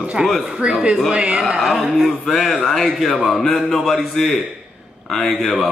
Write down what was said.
Of course, creep his way in. I was moving fast. I ain't care about nothing nobody said. I ain't care about.